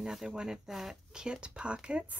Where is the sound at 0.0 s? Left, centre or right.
Centre.